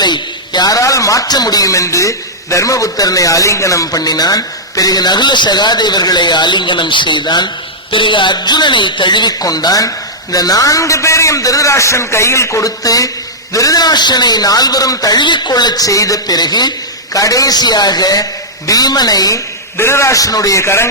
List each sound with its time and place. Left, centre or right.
0.0 s a man's voice: left
15.2 s a man's voice: left
17.2 s a man's voice: left
19.7 s a man's voice: left